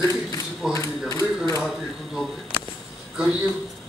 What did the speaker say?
За кількістю поголів'я великої рогатої худоби, корів.